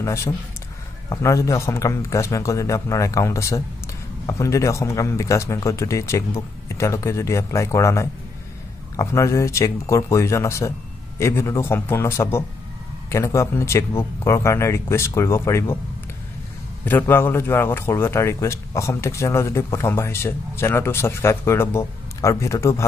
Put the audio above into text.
জনাইছোঁ। আপোনাৰ যদি অসম গ্ৰামীণ বিকাশ বেংকত যদি আপোনাৰ একাউণ্ট আছে, আপুনি যদি অসম গ্ৰামীণ বিকাশ বেংকত যদি চেকবুক এতিয়ালৈকে যদি এপ্লাই কৰা নাই, আপোনাৰ যদি চেকবুকৰ প্ৰয়োজন আছে, এই ভিডিঅ'টো সম্পূৰ্ণ চাব, কেনেকৈ আপুনি চেকবুকৰ কাৰণে ৰিকুৱেষ্ট কৰিব পাৰিব। ভিডিঅ'টো আগলৈ যোৱাৰ আগত সৰু এটা ৰিকুৱেষ্ট, অসম টেক চেনেলত যদি প্ৰথমবাৰ আহিছে, চেনেলটো ছাবস্ক্ৰাইব কৰি ল'ব আৰু ভিডিঅ'টো ভাল।